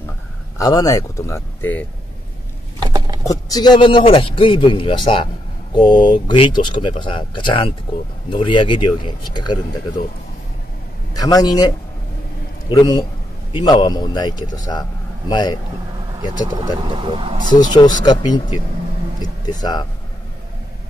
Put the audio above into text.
合わないことがあって、こっち側がほら低い分にはさ、こうグイッと押し込めばさ、ガチャンってこう乗り上げるように引っかかるんだけど、たまにね、俺も今はもうないけどさ、前やっちゃったことあるんだけど、通称スカピンって言ってさ、